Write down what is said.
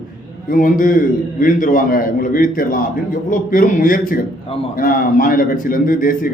இவங்க வந்து வீழ்ந்துருவாங்க, இவங்களை வீழ்த்திடலாம் அப்படின்னு எவ்வளோ பெரும் முயற்சிகள். ஏன்னா மாநில கட்சியிலேருந்து தேசிய